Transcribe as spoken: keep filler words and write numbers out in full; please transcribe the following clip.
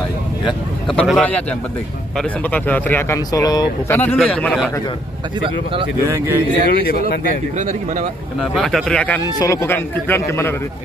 Ya, ketemu rakyat yang penting. Tadi sempat ada teriakan Solo bukan Gibran, Sana dulu ya? Ya. gimana Pak Ganjar? Tadi Pak, kalau Ya, ya, ya. Dulu ya, Pak, nanti. Gibran tadi gimana, Pak? Kenapa? Ada teriakan Solo bukan Gibran gimana tadi?